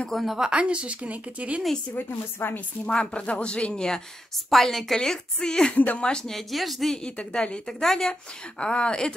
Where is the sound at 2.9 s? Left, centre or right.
Centre.